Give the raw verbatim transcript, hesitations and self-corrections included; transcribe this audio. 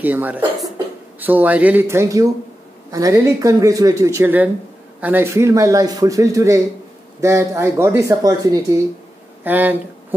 K M R I S. So I really thank you and I really congratulate you children, and I feel my life fulfilled today that I got this opportunity and.